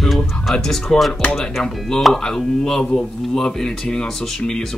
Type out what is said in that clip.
Discord, all that down below. I love, love, love entertaining on social media, so